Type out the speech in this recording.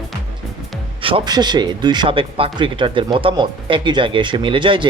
সবশেষে দুই সাবেক পাক ক্রিকেটারদের মতামত একই জায়গায় এসে মিলে যায় যে।